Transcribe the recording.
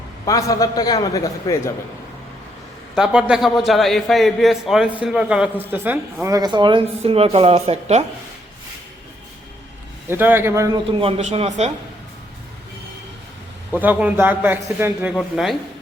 5,000 টাকায় আমাদের কাছে পেয়ে যাবেন। তারপর দেখাবো, যারা FI ABS orange silver colour খুঁজতেছেন, আমাদের কাছে orange silver colour আছে একটা। এটাও একেবারে নতুন কন্ডিশন আছে, কোথাও কোনো দাগ বা অ্যাক্সিডেন্ট রেকর্ড নাই।